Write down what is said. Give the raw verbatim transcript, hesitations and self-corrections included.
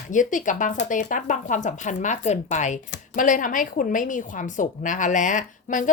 ยึดติดกับบาง status บางความสัมพันธ์มากเกินไป มันเลยทำให้คุณไม่มีความสุขนะคะ และมันก็